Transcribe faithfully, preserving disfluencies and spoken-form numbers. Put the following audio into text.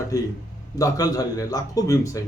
दाखल झालेले लाखो भीमसैनिक.